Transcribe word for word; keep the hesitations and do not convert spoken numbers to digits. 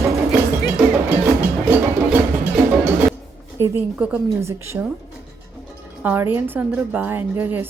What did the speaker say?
ఇది ఇంకొక music show. Audience అందరూ బాగా ఎంజాయ్ చేశారు.